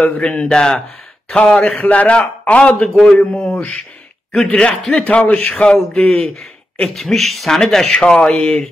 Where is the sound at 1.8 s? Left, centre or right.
Left.